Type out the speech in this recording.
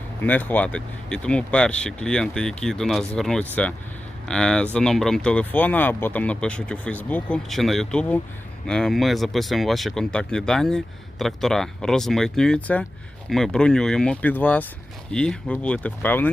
Не хватить. І тому перші клієнти, які до нас звернуться за номером телефона або там напишуть у Фейсбуку чи на Ютубу, ми записуємо ваші контактні дані, трактора розмитнюються, ми бронюємо під вас, і ви будете впевнені.